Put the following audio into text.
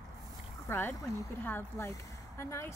Crud when you could have like a nice